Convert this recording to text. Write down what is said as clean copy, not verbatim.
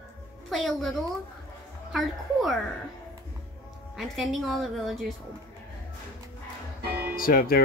Play a little hardcore. I'm sending all the villagers home. So if there